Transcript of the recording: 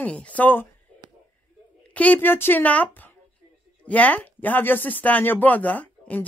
So keep your chin up. Yeah? You have your sister and your brother in.